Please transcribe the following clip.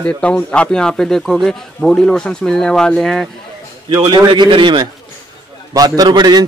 देता हूँ। आप यहाँ पे देखोगे बॉडी लोशंस मिलने वाले हैं। ये ओलिविया की क्रीम है, 72 रुपए डजन।